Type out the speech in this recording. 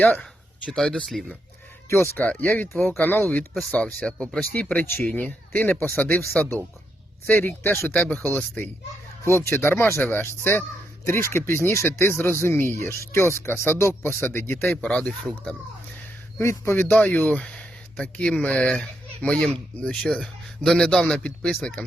Я читаю дослівно. Тьоска, я від твого каналу відписався по простій причині: ти не посадив садок. Цей рік теж у тебе холостий. Хлопче, дарма живеш, це трішки пізніше ти зрозумієш. Тьоска, садок посади, дітей порадуй фруктами. Відповідаю таким моїм ще донедавна підписникам.